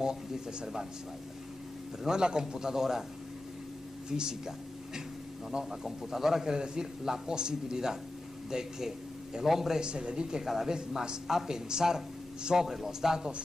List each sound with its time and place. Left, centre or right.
0.0 s a man's voice: centre
2.0 s a man's voice: centre
4.1 s a man's voice: centre
5.7 s a man's voice: centre
9.8 s speech: right
10.4 s a man's voice: centre